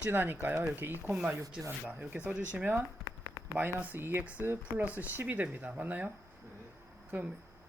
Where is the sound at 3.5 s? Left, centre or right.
Right.